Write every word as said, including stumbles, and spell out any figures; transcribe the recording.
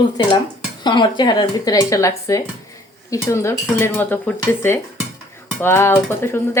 তুলছিলাম, আমার চেহারার ভিতরে এসে লাগছে। কি সুন্দর ফুলের মতো ফুটতেছে। ওয়াও, কত সুন্দর।